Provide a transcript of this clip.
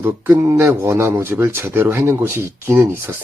끝내 원화 모집을 제대로 해낸 곳이 있기는 있었습니다.